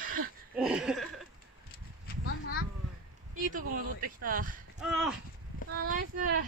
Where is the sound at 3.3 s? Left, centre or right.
Right.